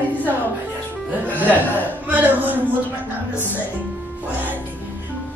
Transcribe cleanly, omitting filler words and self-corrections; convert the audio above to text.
መለኮት ሞት መጣ መሰለኝ። ቆይ አንዴ።